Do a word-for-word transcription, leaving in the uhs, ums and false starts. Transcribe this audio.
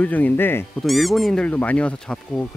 중인데 보통 일본인들도 많이 와서 잡고.